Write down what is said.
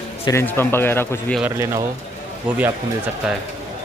Syringe pump वगैरह कुछ भी अगर लेना हो वो भी आपको मिल सकता है।